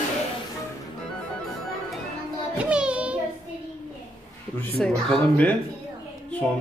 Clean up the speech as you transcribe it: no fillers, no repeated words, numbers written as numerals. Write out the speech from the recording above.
Dur şimdi bakalım bir. Son.